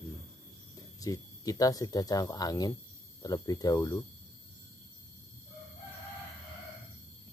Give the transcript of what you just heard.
Kita sudah cangkok angin terlebih dahulu.